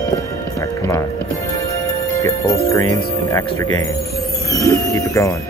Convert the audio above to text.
All right, come on. Let's get full screens and extra games. Keep it going.